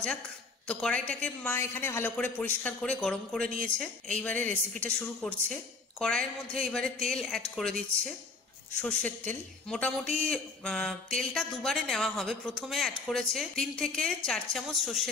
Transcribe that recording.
যাক। তো কড়াইটাকে মা এখানে ভালো করে পরিষ্কার করে গরম করে নিয়েছে। এইবারে রেসিপিটা শুরু করছে। কড়াইয়ের মধ্যে এইবারে তেল অ্যাড করে দিচ্ছে, সর্ষের তেল। মোটামুটি তেলটা দুবারে নেওয়া হবে। প্রথমে অ্যাড করেছে 3 থেকে 4 চামচ সর্ষের।